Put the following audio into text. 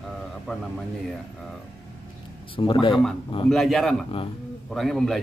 Apa namanya ya, sumber daya, pemahaman, pembelajaran lah. Kurangnya pembelajaran.